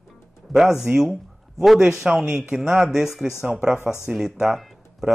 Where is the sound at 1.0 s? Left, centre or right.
Centre.